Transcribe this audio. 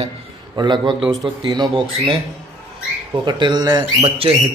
और लगभग दोस्तों तीनों बॉक्स में कोकाटेल ने बच्चे